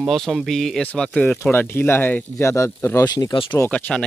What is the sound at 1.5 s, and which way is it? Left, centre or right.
Speech, left.